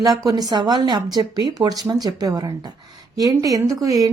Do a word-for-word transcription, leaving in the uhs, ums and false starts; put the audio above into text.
ఇలా కొన్ని శవాల్ని అప్పచెప్పి పూడ్చమని చెప్పేవారంట. ఏంటి, ఎందుకు?